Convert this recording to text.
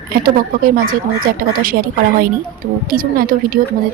এত বকবকের মাঝে তোমাদের তো একটা কথা শেয়ারই করা হয়নি, তো কী জন্য এত ভিডিও তোমাদের।